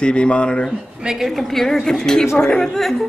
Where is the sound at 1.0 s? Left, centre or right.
Centre.